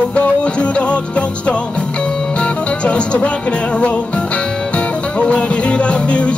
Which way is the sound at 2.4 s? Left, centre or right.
Left.